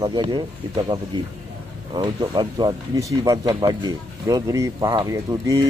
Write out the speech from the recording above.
Sebagainya, kita akan pergi untuk bantuan, misi bantuan banjir negeri Pahang, iaitu di